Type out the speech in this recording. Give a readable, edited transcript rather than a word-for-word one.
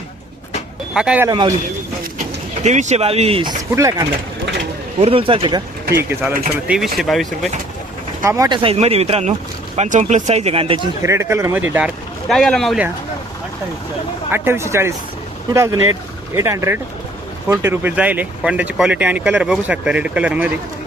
हा काय गेला माऊली? 2322. कुठला आहे कांदा? उर्दूलचाच आहे का? ठीक आहे, चालेल चला. 2322 रुपये. हा मोठ्या साईजमध्ये मित्रांनो, 55+ साईज आहे कांद्याची, रेड कलरमध्ये डार्क. काय गेला माऊली हा? 2840, 2840 रुपये जाईल. कांद्याची क्वालिटी आणि कलर बघू शकता रेड कलरमध्ये.